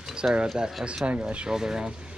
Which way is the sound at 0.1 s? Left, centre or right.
Right.